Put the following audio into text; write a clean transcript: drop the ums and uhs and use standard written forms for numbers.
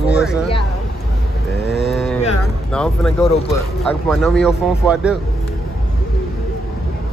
Me or something? Yeah. Damn. Yeah. Now I'm finna go though, but I can put my number in your phone before I dip.